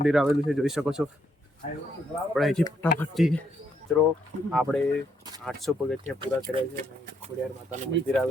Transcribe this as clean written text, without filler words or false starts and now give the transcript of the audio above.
મંદિર આવેલું છે, જોઈ શકો છો. આપણે અહીંથી ફટાફટ જઈએ. મિત્રો, આપણે 800 પગથિયા પૂરા કર્યા છે અને ખોડિયાર માતાનું મંદિર આવેલું.